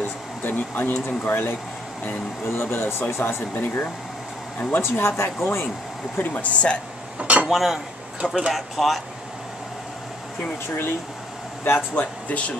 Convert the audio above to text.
The onions and garlic and a little bit of soy sauce and vinegar. And once you have that going, you're pretty much set. You want to cover that pot prematurely. That's what this should